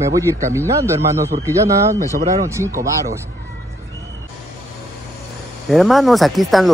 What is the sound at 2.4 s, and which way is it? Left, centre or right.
Speech, centre.